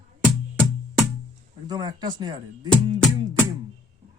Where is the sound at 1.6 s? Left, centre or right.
Centre.